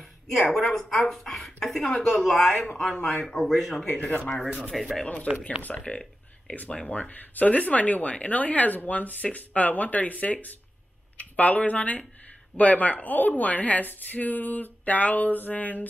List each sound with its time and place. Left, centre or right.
0.0 s a woman's voice: centre
1.9 s speech: left
2.2 s speech: centre
4.0 s speech: left
5.8 s a sound: left
6.9 s speech: left